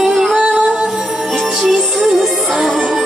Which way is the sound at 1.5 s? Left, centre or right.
Centre.